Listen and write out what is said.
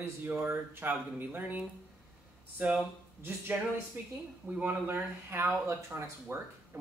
Is your child going to be learning? So just generally speaking, we want to learn how electronics work, and